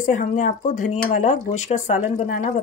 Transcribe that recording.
से हमने आपको धनिया वाला गोश्त का सालन बनाना।